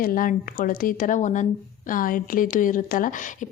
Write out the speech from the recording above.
ಎಲ್ಲ ಅಂಟ್ಕೊಳ್ಳುತ್ತೆ. ಈ ಥರ ಒಂದೊಂದು ಇಡ್ಲಿದು ಇರುತ್ತಲ್ಲ.